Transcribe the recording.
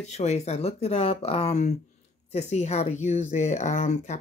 Choice. I looked it up to see how to use it.